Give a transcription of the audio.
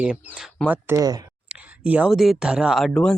ಮತ್ತು ಯಾವುದೇ ಥರ ಅಡ್ವಾನ್ಸ್.